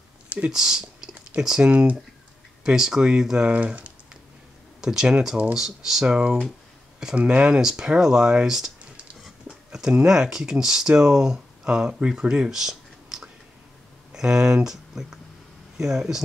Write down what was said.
It's in basically the genitals. So if a man is paralyzed at the neck, he can still reproduce. And like, yeah, isn't